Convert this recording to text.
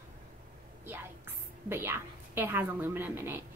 Yikes. But yeah, it has aluminum in it.